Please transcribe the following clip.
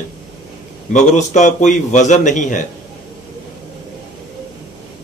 मगर उसका कोई वजन नहीं है।